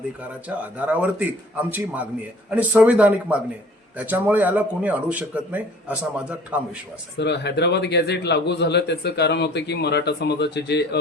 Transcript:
अधिकाराच्या आधारावरती आमची मागणी आहे आणि संविधानिक मागणी आहे. त्याच्यामुळे याला कोणी अडवू शकत नाही असा माझा ठाम विश्वास आहे. सर, हैदराबाद गॅझेट लागू झालं त्याचं कारण होतं की मराठा समाजाचे जे